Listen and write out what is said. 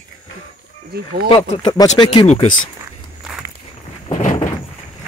De roupa. Bate pé aqui, Lucas.